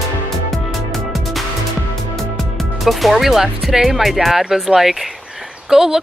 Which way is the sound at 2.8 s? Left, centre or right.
Centre.